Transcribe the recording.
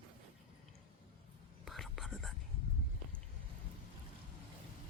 파릇파릇하게.